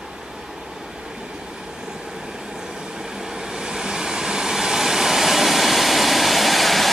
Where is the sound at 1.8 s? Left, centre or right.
Right.